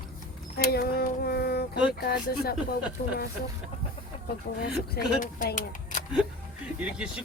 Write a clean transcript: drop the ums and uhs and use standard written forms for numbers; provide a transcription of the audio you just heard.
Ay, yung kalikado sa pag pumasok. Pag pumasok sa iyong pahinga. 이렇게.